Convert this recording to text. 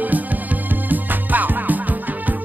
(no speech)